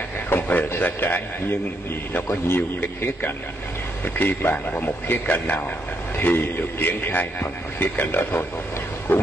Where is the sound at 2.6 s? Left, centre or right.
Left.